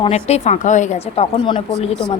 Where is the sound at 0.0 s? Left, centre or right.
Left.